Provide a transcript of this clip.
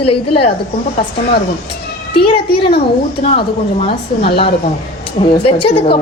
இதில் அது ரொம்ப கஷ்டமாக இருக்கும். தீர தீர நம்ம ஊற்றுனா அது கொஞ்சம் மனசு நல்லா இருக்கும். வச்சதுக்கு.